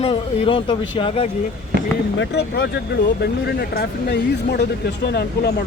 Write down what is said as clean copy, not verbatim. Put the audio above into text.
ಇರುವಂಥ ವಿಷಯ. ಹಾಗಾಗಿ ಈ ಮೆಟ್ರೋ ಪ್ರಾಜೆಕ್ಟ್ಗಳು ಬೆಂಗಳೂರಿನ ಟ್ರಾಫಿಕ್ನ is ಮಾಡೋದಕ್ಕೆ ಎಷ್ಟೊಂದು ಅನುಕೂಲ.